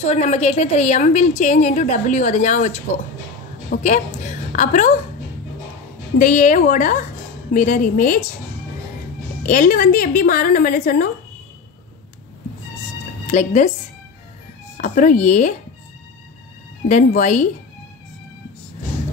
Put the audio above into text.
So நம்ம கேட்குறது தெரியும், M will change into W, அது ஞாபகம் வச்சுக்கோ. ஓகே, அப்புறம் இந்த ஏவோட mirror image L வந்து எப்படி மாறும் நம்ம என்ன சொன்னோம்? Like this. அப்புறம் ஏ, தென் ஒய்.